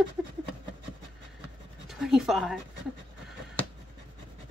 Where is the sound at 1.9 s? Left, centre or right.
Centre.